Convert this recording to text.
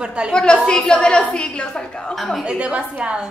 Por los siglos de los siglos, Falcao. Amén. Es demasiado.